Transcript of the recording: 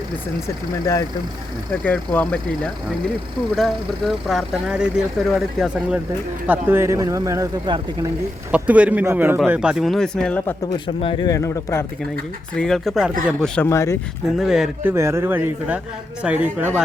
Business settlement ആയിട്ടും ഒക്കെ പോകാൻ പറ്റിയില്ല. എങ്കിലും ഇപ്പോൾ ഇവിടെ ഇവർക്ക് പ്രാർത്ഥനാ രീതികൾക്ക് ഒരുപാട് വ്യത്യാസങ്ങളുണ്ട്. 10 പേര് മിനിമം വേണം ഇവർക്ക് പ്രാർത്ഥിക്കണമെങ്കിൽ. 10 പേര് മിനിമം വേണം പ്രാർത്ഥിക്കാൻ. 13 വയസ്സിനുള്ള 10 പുരുഷന്മാർ വേണം ഇവിടെ പ്രാർത്ഥിക്കണമെങ്കിൽ. സ്ത്രീകൾക്ക് പ്രാർത്ഥിക്കാം, പുരുഷന്മാർ നിന്ന് വേറിട്ട് വേറൊരു വഴി കൂടെ സൈഡിൽ കൂടെ.